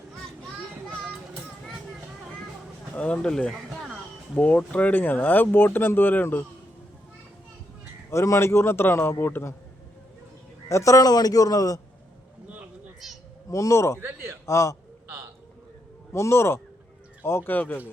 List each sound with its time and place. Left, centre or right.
2.9 s speech: centre
8.1 s a man's voice: left
10.7 s a man's voice: left
13.5 s a man's voice: left
14.0 s a man's voice: right
14.4 s a man's voice: left
16.1 s a man's voice: left